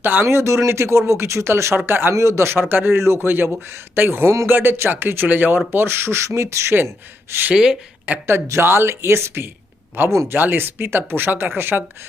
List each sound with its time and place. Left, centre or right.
0.0 s speech: right
0.3 s speech: right
2.1 s speech: right
7.5 s speech: centre
8.1 s speech: right
8.6 s speech: right
10.2 s speech: right